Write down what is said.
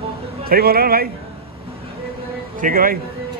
सही बोला ना भाई? ठीक है भाई।